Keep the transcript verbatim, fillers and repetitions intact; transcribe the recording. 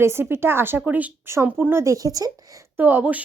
রেসিপিটা আশা করি সম্পূর্ণ দেখেছেন, তো অবশ্যই।